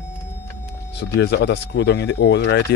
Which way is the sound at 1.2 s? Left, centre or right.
Left.